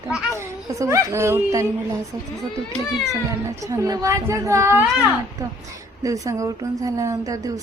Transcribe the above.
कसं उठताना मुलं हसत हसत उठले की सगळ्यांना छान वाटतं, मला देखील छान वाटतं. दिवसंग उठून झाल्यानंतर.